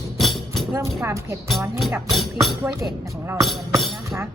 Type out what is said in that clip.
เพิ่มความเผ็ดร้อนให้กับน้ำพริกถ้วยเด็ดของเราในวันนี้นะคะ